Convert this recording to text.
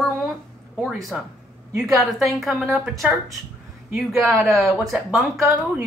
Order one, order you some. You got a thing coming up at church? You got, what's that, bunco?